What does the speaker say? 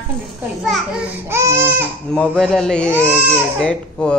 ಮೊಬೈಲಲ್ಲಿ ಡೇಟ್.